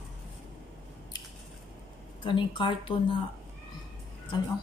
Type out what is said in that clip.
Kaning carton na kani oh.